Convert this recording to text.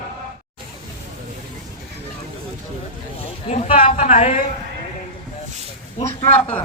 पुढचं आसन आहे उष्ट्रासन.